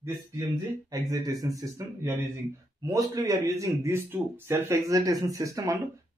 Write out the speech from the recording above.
This PMG excitation system we are using. Mostly we are using these two, self excitation system and